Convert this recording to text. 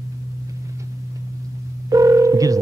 We get as